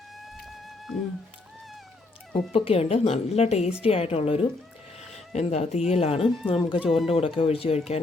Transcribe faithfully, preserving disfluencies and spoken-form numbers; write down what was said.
ഉപ്പൊക്കെയുണ്ട്. നല്ല ടേസ്റ്റി ആയിട്ടുള്ളൊരു എന്താ തീയലാണ്. നമുക്ക് ചോറിന്റെ കൂടെയൊക്കെ ഒഴിച്ച് കഴിക്കാൻ.